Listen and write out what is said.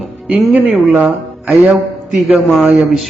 ഇങ്ങനെയുള്ള അയൗക്തികമായ